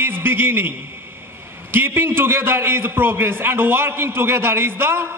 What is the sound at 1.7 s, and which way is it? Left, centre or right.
A man's voice, right.